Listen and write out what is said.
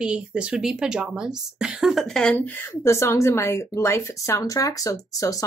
This would be pajamas. Then the songs in my life soundtrack. So